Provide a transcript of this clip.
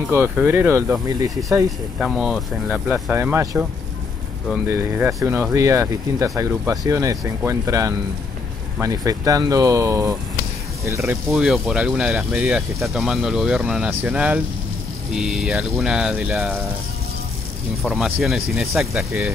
5 de febrero del 2016, estamos en la Plaza de Mayo, donde desde hace unos días distintas agrupaciones se encuentran manifestando el repudio por algunas de las medidas que está tomando el gobierno nacional y algunas de las informaciones inexactas que